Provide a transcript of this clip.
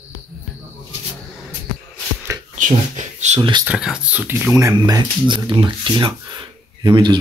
Cioè, sono le stracazzo di l'1:30 di mattina. Io mi devo